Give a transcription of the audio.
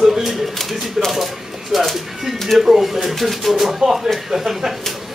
Det sitter alltså så här typ 10 pro players på rad efter henne.